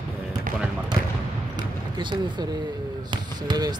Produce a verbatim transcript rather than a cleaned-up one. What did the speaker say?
eh, pone el marcador, ¿no? ¿A qué se, se debe?